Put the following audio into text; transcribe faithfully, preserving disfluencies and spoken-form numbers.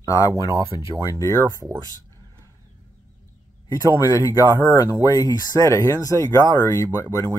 I went off and joined the Air Force. He told me that he got her, and the way he said it, he didn't say he got her, but, but when